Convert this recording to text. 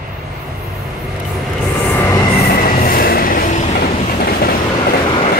(no speech)